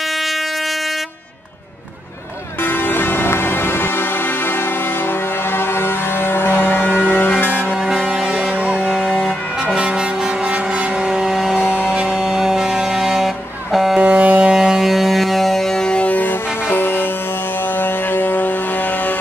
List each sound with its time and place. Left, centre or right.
2.9 s music: left
5.8 s a sound: left
9.0 s vehicle: right
11.1 s a sound: centre
11.6 s music: left
11.9 s music: centre
12.3 s vehicle: centre
13.9 s music: right
14.5 s music: centre
16.1 s music: left